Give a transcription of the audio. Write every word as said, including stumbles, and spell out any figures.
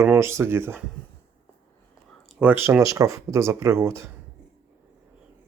Можеш сидіти. Легше на шкаф буде запригувати.